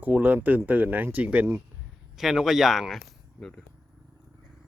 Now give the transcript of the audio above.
ครูเริ่มตื่นนะ จริงๆเป็น แค่นกกระยางนะดูดู